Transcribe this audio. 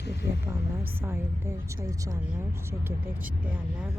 Keyif yapanlar, sahilde çay içenler, çekirdek çitleyenler.